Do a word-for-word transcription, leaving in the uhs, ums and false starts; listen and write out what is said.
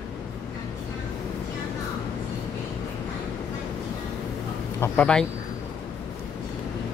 好，拜拜。